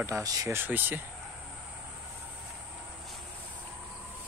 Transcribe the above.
শেষ হয়েছে।